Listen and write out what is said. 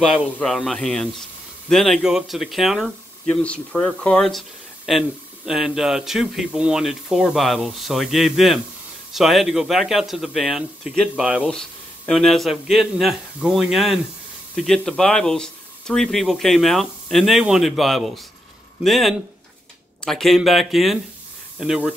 Bibles were out of my hands. Then I go up to the counter, give them some prayer cards, and two people wanted 4 Bibles, so I gave them. So I had to go back out to the van to get Bibles, and as I'm going in to get the Bibles, 3 people came out, and they wanted Bibles. Then I came back in, and there were